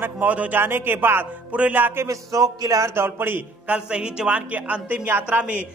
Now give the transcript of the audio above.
मौत हो जाने के बाद पूरे इलाके में शोक की लहर दौड़ पड़ी। कल शहीद जवान की अंतिम यात्रा में